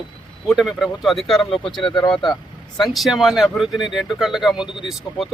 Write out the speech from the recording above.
కూటమి ప్రభుత్వం అధికారంలోకి వచ్చిన తర్వాత సంక్షేమాన్ని, అభివృద్ధిని రెండు కళ్ళుగా ముందుకు తీసుకుపోతూ.